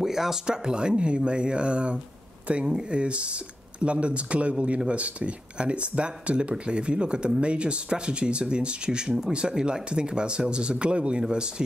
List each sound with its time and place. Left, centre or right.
0.0 s speech: centre